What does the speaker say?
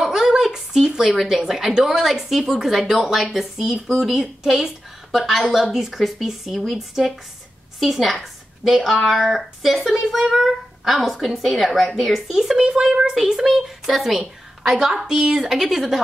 I don't really like sea flavored things. Like, I don't really like seafood because I don't like the seafoody taste, but I love these crispy seaweed sticks. SeaSnax. They are sesame flavor. I almost couldn't say that right. They are sesame flavor, sesame. I got these, I get these at the